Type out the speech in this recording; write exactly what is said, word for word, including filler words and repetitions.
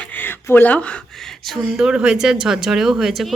পোলাও সুন্দর হয়েছে, ঝরঝরেও হয়েছে।